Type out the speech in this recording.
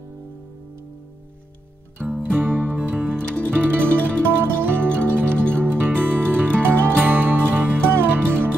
(no speech)